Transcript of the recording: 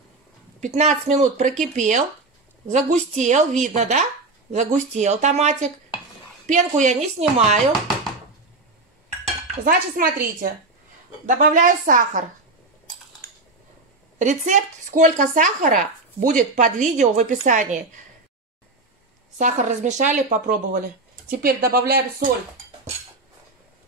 15 минут прокипел, загустел, видно, да? Загустел томатик. Пенку я не снимаю. Значит, смотрите, добавляю сахар. Рецепт, сколько сахара, будет под видео в описании. Сахар размешали, попробовали. Теперь добавляем соль.